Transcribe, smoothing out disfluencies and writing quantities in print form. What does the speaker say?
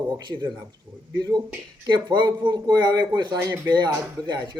Oxygen આપતું હોય. બીજું કે ફળ ફૂલ કોઈ આવે, કોઈ સાંયે બે હાથ બધા.